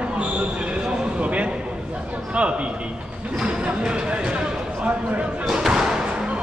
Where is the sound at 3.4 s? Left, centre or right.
Right.